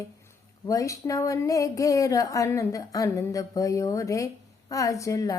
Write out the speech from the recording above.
વૈષ્ણવને ઘેર આનંદ આનંદ ભયો રે, આજ.